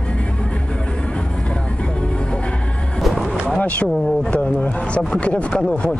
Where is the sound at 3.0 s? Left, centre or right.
Centre.